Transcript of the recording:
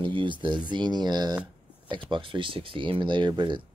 Use the Xenia Xbox 360 emulator, but it